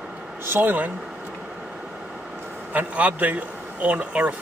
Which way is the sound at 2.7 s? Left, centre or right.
Right.